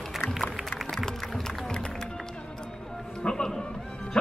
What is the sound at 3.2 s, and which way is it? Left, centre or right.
Music, centre.